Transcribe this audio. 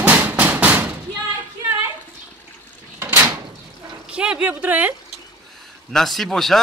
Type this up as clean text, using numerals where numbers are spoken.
Кияй, кияй? Кияй, биё бидроен. Насиб боша.